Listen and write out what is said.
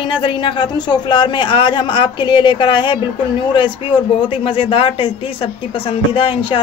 ज़रीना खातून सोफलार में आज हम आपके लिए लेकर आए हैं बिल्कुल न्यू रेसिपी और बहुत ही मज़ेदार, टेस्टी, सबकी पसंदीदा।